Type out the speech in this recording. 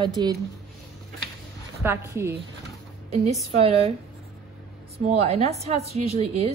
I did back here. In this photo, smaller, and that's how it usually is.